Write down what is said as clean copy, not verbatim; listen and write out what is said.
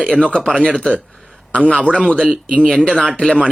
എന്നൊക്കെ പറഞ്ഞെടുത്ത് അങ്ങ് അവിടെ മുതൽ ഇങ്ങ് എന്റെ നാട്ടിലെ.